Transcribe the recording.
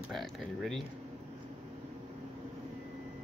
Pack. Are you ready?